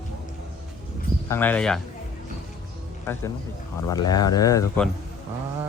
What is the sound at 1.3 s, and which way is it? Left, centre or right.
Speech, centre.